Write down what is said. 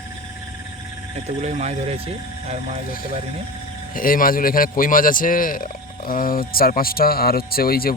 এতগুলোই মাছ ধরেছি, আর মাছ ধরতে পারিনি। এই মাছগুলো এখানে কই মাছ আছে 4-5টা, আর হচ্ছে ওই যে।